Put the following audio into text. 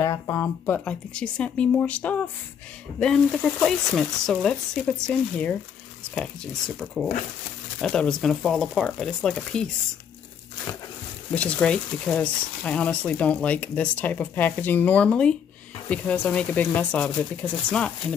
Bathbomb, but I think she sent me more stuff than the replacement. So let's see what's in here. This packaging is super cool. I thought it was going to fall apart, but it's like a piece, which is great because I honestly don't like this type of packaging normally because I make a big mess out of it because it's not in a